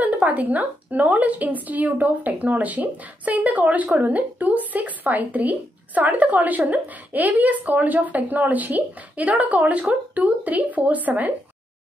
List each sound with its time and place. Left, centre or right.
0.0 s a woman's voice: right